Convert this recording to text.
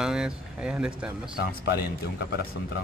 Ahí es donde estamos. Transparente, un caparazón transparente.